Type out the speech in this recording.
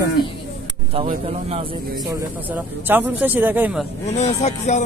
Tag'oy kalon nazi solga tasara. Чанд пул мешавад akaymi? Buni 8,5.